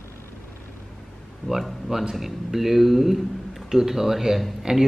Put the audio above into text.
What, once again, Bluetooth over here, and you